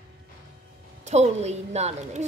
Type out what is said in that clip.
Totally not an